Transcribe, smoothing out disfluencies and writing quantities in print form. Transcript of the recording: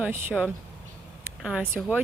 Що сьогодні.